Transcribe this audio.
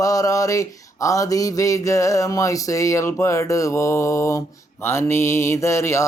வாராரே, அதிவேகமாய் செயல்படுவோம். மனிதர்.